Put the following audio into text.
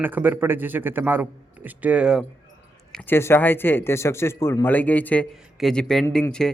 ખબર પડી જશે કે તમારું જે સહાય છે તે સક્સેસફુલ મળી ગઈ છે કે જે પેન્ડિંગ છે.